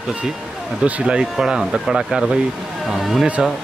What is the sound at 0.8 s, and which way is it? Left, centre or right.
Speech, centre.